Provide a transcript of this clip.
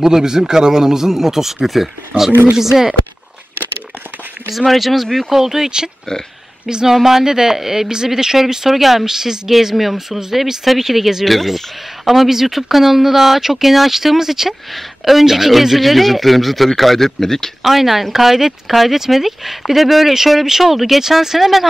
Bu da bizim karavanımızın motosikleti arkadaşlar. Şimdi bizim aracımız büyük olduğu için biz normalde de bize bir de şöyle bir soru gelmiş, siz gezmiyor musunuz diye. Biz tabii ki de geziyoruz. Geziyoruz. Ama biz YouTube kanalını daha çok yeni açtığımız için önceki gezileri gezintilerimizi tabii kaydetmedik. Aynen kaydetmedik. Bir de böyle şöyle bir şey oldu. Geçen sene ben